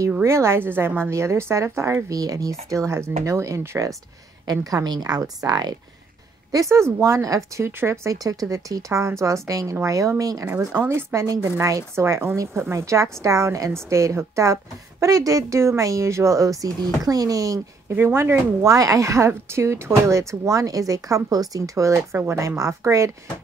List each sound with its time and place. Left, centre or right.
0.2 s speech: right
1.1 s speech: right
2.0 s a woman's voice: right
4.8 s speech: right
6.5 s a woman's voice: right
8.5 s a woman's voice: right
10.7 s a woman's voice: right
17.9 s a woman's voice: right